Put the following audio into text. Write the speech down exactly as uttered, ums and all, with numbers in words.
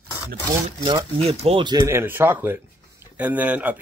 Neapolitan and a chocolate. And then up